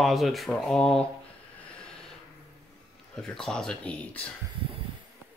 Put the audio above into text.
Closet for all of your closet needs.